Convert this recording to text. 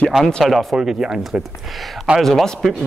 Die Anzahl der Erfolge, die eintritt. Also was